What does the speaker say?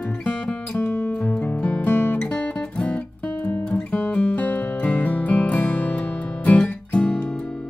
(no speech)